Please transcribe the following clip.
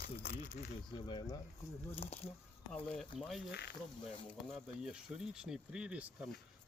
Собі, дуже зелена круглорічно, але має проблему. Вона дає щорічний приріст там.